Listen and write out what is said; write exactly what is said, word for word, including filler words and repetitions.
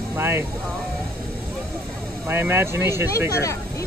My my imagination is bigger.